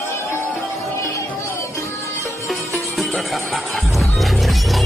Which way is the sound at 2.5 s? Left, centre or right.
Centre.